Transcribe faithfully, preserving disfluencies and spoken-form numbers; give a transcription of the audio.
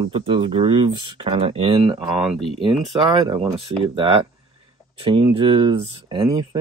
We put those grooves kinda in on the inside. I wanna see if that changes anything.